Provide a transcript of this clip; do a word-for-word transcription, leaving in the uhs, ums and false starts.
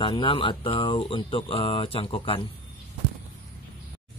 Tanam atau untuk uh, cangkokan.